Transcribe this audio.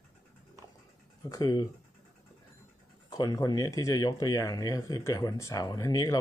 ก็คือ คนคนนี้ที่จะยกตัวอย่างนี้ก็คือเกิดวันเสาร์ทีนี้เรา